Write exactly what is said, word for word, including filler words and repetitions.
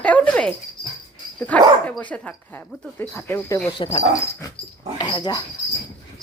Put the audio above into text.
খাটে উঠবে? তুই খাটে উঠে বসে থাক। হ্যাঁ ভুতু, তুই খাটে উঠে বসে থাক। হ্যাঁ যা।